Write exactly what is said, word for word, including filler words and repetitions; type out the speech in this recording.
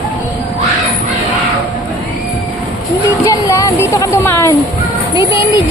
Hindi dyan lang. Dito ka dumaan. Baby, hindi.